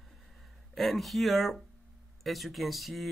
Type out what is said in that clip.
And here, as you can see,